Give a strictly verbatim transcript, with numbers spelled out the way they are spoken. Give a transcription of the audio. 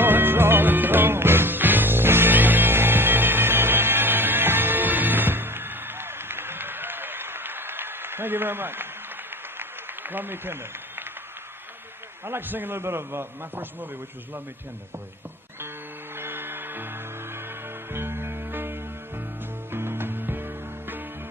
It's all, it's all. Thank you very much. Love Me Tender. I'd like to sing a little bit of uh, my first movie, which was Love Me Tender, for you.